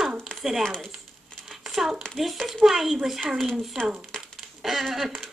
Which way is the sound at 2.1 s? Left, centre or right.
Centre.